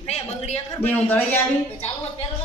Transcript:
દેવું દળી આવી.